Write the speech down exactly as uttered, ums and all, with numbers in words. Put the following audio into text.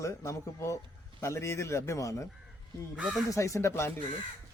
നമുക്കിപ്പോൾ നല്ല രീതിയിൽ ലഭ്യമാണ്. ഈ ഇരുപത്തഞ്ച് സൈസിന്റെ പ്ലാന്റുകൾ.